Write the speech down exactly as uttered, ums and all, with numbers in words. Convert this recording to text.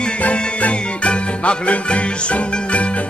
Να γλεντήσουν.